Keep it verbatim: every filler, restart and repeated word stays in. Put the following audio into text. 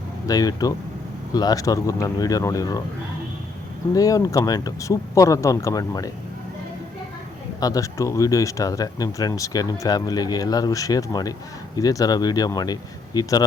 ದಯವಿಟ್ಟು ಲಾಸ್ಟ್ವರೆಗೂ ನನ್ನ ವೀಡಿಯೋ ನೋಡಿರೋರು ಒಂದೇ ಒಂದು ಕಮೆಂಟು ಸೂಪರ್ ಅಂತ ಒಂದು ಕಮೆಂಟ್ ಮಾಡಿ. ಆದಷ್ಟು ವೀಡಿಯೋ ಇಷ್ಟ ಆದರೆ ನಿಮ್ಮ ಫ್ರೆಂಡ್ಸ್ಗೆ, ನಿಮ್ಮ ಫ್ಯಾಮಿಲಿಗೆ ಎಲ್ಲರಿಗೂ ಶೇರ್ ಮಾಡಿ. ಇದೇ ಥರ ವೀಡಿಯೋ ಮಾಡಿ. ಈ ಥರ.